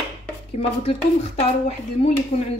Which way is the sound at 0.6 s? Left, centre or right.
Left.